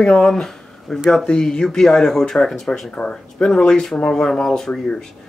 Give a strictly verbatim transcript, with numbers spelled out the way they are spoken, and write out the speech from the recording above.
Moving on, we've got the U P Idaho track inspection car. It's been released from Overland Models for years.